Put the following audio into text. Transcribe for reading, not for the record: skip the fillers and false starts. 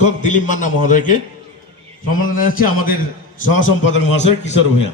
দিলীপ মান্না মহোদয়কে সম্মাননা জানাচ্ছি আমাদের সহ সম্পাদক মহাশয় কিশোর ভূঁইয়া।